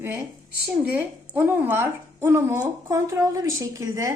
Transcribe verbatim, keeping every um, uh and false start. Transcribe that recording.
Ve şimdi unum var. Unumu kontrollü bir şekilde.